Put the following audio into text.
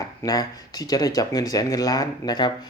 นะที่จะได้จับเงินแสนเงินล้านนะครับ